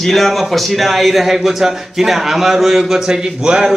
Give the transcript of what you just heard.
जिल्लामा पसिना आइरहेको छ, किन आमा रोएको छ कि बुवा।